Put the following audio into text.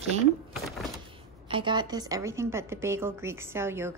I got this everything but the bagel Greek style yogurt.